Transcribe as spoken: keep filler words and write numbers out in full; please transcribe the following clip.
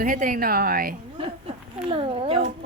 ให้ตัวเองหน่อย หมู